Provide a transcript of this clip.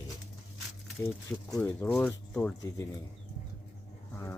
हे चिक्कू आहेत, रोज तोडते तिने. हा.